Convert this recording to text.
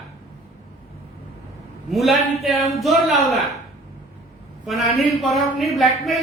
मुलांनी त्या जोर लावला, पण अनिल परबनी ब्लॅकमेल.